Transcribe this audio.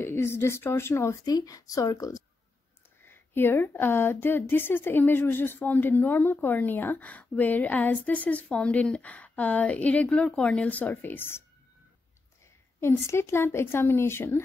Is distortion of the circles. Here, this is the image which is formed in normal cornea, whereas this is formed in irregular corneal surface. In slit lamp examination,